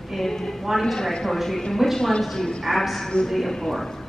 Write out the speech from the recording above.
In wanting to write poetry, and which ones do you absolutely abhor?